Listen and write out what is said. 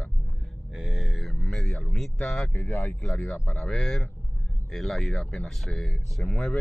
Media lunita, que ya hay claridad para ver, el aire apenas se mueve.